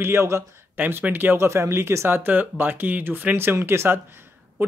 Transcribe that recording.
लिया होगा, time spend किया होगा फैमिली के साथ, बाकी जो फ्रेंड्स हैं उनके साथ। और।